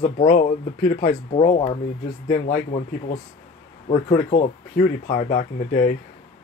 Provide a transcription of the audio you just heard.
The PewDiePie's bro army just didn't like when people were critical of PewDiePie back in the day.